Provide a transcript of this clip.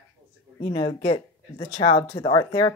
you know, get the child to the art therapy.